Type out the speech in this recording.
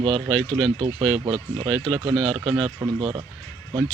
ద్వారా రైతులు ఎంతో ఉపయోగపడుతుంది. రైతులకు అనేది అరక నేర్పడం ద్వారా మంచి.